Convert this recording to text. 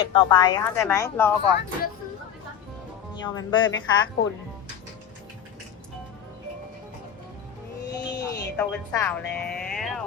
ต่อไปเข้าใจไหมรอก่อน มี member ไหมคะคุณ นี่โตเป็นสาวแล้ว